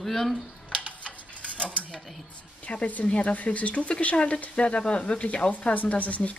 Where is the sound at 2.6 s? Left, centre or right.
Left.